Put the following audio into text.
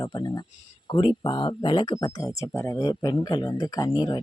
பண்ணுங்கள். குறிப்பாக விளக்கு பற்ற வச்ச பிறகு பெண்கள் வந்து கண்ணீர்.